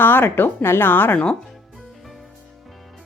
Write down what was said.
ஆறட்டும், நல்லா ஆறணும்.